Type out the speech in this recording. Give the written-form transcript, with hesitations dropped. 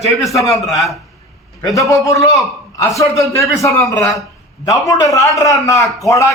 చేపిస్తానరా, పెద్దపప్పూరులో అశ్వర్థం చేపిస్తానరా, దమ్ముంటే రాడ్రా నా కొడ.